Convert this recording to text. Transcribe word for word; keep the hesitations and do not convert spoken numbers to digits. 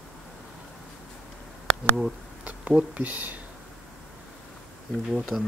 Вот подпись. И вот она.